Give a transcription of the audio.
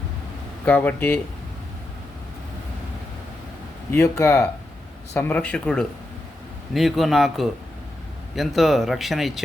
కాబట్టి ఈ యొక్క సంరక్షకుడు నీకు నాకు ఎంతో రక్షణ ఇచ్చే.